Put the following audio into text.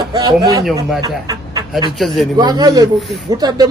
Omunnyo mu mata. Kati Chosen Gwagaze gutaddemu.